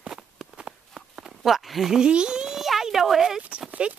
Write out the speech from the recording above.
What? I know it.